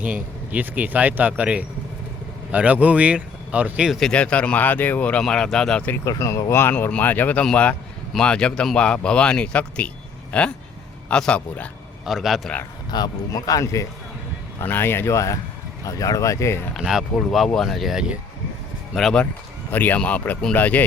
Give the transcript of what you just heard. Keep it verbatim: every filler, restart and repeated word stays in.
जिसकी सहायता करे रघुवीर और शिव सिद्धेश्वर महादेव और हमारा दादा श्री कृष्ण भगवान और माँ जगदम्बा, माँ જગદંબા ભવાની શક્તિ, હે આશાપુરા ઓર ગાત્રાળ. આ આપણું મકાન છે અને અહીંયા જો આ આ ઝાડવા છે અને આ ફૂલ વાવવાના છે આજે, બરાબર. ફરિયામાં આપણે કુંડા છે.